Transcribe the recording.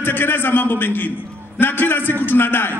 Tekeleza mambo mengine, na kila siku tunadai.